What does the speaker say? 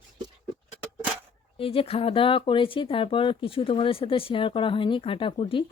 এই যে খাওয়া দাওয়া করেছি, তারপর কিছু তোমাদের সাথে শেয়ার করা হয়নি, কাটাকুটি।